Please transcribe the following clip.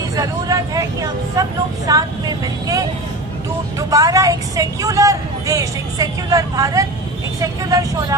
जरूरत है कि हम सब लोग साथ में मिलके दोबारा एक सेक्युलर देश, एक सेक्युलर भारत, एक सेक्युलर।